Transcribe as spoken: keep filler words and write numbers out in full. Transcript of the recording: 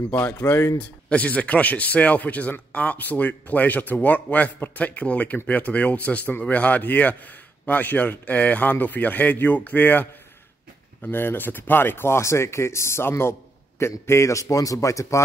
Back round. This is the crush itself, which is an absolute pleasure to work with, particularly compared to the old system that we had here. That's your uh, handle for your head yoke there. And then it's a Tepari Classic. It's, I'm not getting paid or sponsored by Tepari.